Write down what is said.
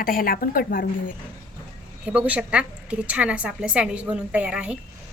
आता ह्याला आपण कट मारून घेऊया. हे बघू शकता किती छान असं आपलं सँडविच बनवून तयार आहे.